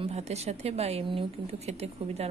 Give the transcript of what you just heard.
ভাতের সাথে বা এমনিও কিন্তু খেতে খুবই দারুণ।